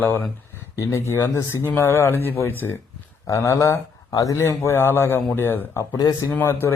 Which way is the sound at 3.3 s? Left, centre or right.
Left.